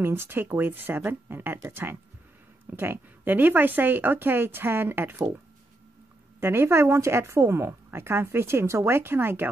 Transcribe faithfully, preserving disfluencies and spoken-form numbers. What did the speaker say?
Means take away the seven and add the ten. Okay, then if I say, okay, ten add four. Then if I want to add four more, I can't fit in. So where can I go?